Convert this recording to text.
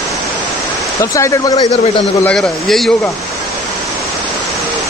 सबसे हाइटेड बकरा इधर बैठा, मेरे को लग रहा है यही होगा।